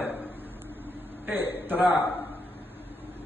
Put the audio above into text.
È tra